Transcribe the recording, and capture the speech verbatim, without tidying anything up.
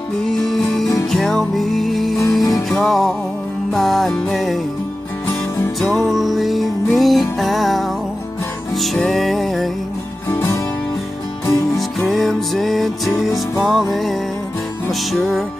Me, count me, call my name. Don't leave me out chain. These crimson tears falling, my shirt.